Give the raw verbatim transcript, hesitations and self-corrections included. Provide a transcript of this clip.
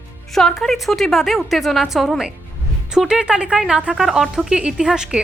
সরকারি ছুটি বাদে উত্তেজনা চরমে। ছুটির তালিকায় না থাকার অর্থ কি ইতিহাসকে?